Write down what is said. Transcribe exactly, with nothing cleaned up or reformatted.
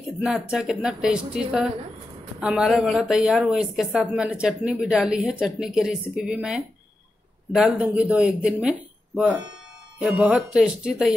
कितना अच्छा, कितना टेस्टी था हमारा वड़ा तैयार हुआ। इसके साथ मैंने चटनी भी डाली है, चटनी की रेसिपी भी मैं डाल दूंगी दो एक दिन में। वह ये बहुत टेस्टी तैयार।